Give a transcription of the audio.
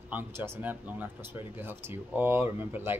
Uncle Jasaneb, long life, prosperity, good health to you all. Remember, like,